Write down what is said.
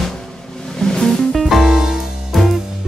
(no speech)